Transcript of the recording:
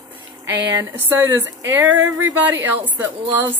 And so does everybody else that loves